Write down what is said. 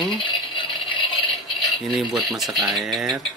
Ini buat masak air.